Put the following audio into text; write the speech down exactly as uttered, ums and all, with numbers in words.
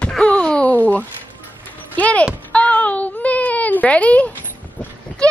Ooh. Get it. Oh, man. Ready?